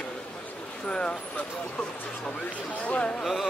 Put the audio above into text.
对啊。